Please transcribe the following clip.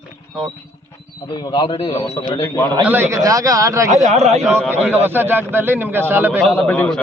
Okay. ಅದು ಇವಾಗ already ಅಲ್ಲ, ಈಗ ಜಾಗ ಆರ್ಡರ್ ಆಗಿದೆ. ಈಗ ಹೊಸ ಜಾಗದಲ್ಲಿ ನಿಮ್ಗೆ ಶಾಲೆ ಬೇಕು.